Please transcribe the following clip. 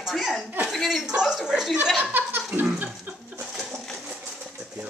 10 to get even close to where she's at. That piano.